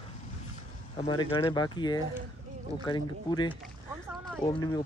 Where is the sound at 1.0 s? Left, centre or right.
Centre.